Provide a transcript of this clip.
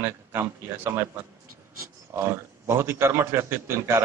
का काम किया है समय पर, और बहुत ही कर्मठ व्यक्तित्व इनका।